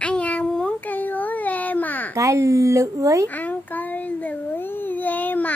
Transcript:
Anh em muốn cái lưỡi ghê mà. Cái lưỡi. Ăn cái lưỡi ghê mà.